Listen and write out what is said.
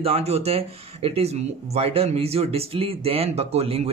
दांत जो होता है it is wider mesiodistally than buccolingually।